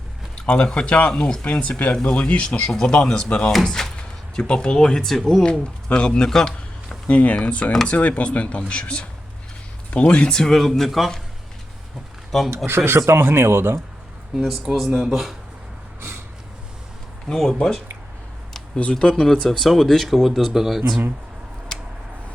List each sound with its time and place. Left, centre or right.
0.4 s speech: left
3.8 s speech: centre
5.5 s speech: left
7.1 s speech: left; by 11.1 s centre
12.6 s speech: right
14.3 s speech: centre
17.2 s speech: centre
19.2 s speech: centre